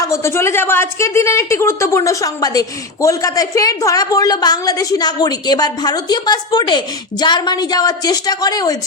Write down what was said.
স্বাগত। চলে যাব আজকের দিনের একটি গুরুত্বপূর্ণ সংবাদে। কলকাতায় ফের ধরা পড়ল বাংলাদেশি নাগরিক। এবার ভারতীয় পাসপোর্টে জার্মানি যাওয়ার চেষ্টা করে ওই।